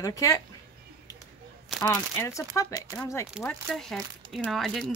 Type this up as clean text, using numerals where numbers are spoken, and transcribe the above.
Kit. And it's a puppet. And I was like, what the heck? You know, I didn't.